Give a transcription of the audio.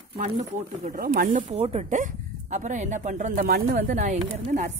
மண் போட்டுக்கிடுறோம். மண் போட்டுட்டு அப்புறம் என்ன பண்ணுறோம், இந்த மண் வந்து நான் எங்கேருந்து